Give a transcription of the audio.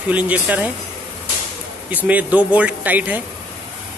Fuel injector है, इसमें 2 bolt tight है।